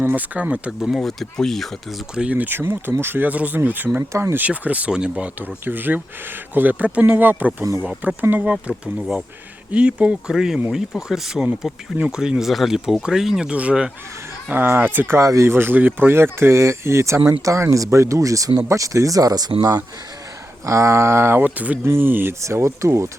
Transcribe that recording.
Мазками, так би мовити, поїхати з України. Чому? Тому що я зрозумів цю ментальність, ще в Херсоні багато років жив, коли я пропонував, пропонував, пропонував, пропонував. І по Криму, і по Херсону, по півдню України, взагалі по Україні дуже цікаві і важливі проєкти. І ця ментальність, байдужість, вона, бачите, і зараз вона от видніється, отут.